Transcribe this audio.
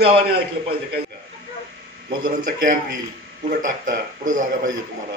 गावाने ऐकलं पाहिजे. काय मजुरांचा कॅम्प येईल, कुठं टाकता, कुठं जागा पाहिजे तुम्हाला.